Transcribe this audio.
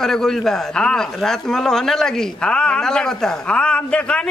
करे गइल बा। हाँ। रात में लहने लगी। हाँ। ठंडा लगता। हाँ, हम देखा।